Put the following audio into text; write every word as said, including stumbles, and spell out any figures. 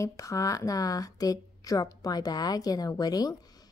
Partner did drop my bag in a wedding.